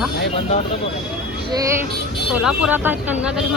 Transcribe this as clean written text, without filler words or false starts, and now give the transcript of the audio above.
नाही, बंद वाटतं. जे सोलापुरात आहेत त्यांना तरी.